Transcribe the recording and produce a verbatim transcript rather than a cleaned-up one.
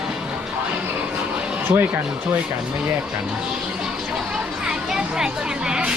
ช่วยกันช่วยกันไม่แยกกัน เจอชนะ